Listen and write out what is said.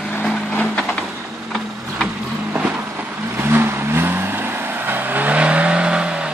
(no speech)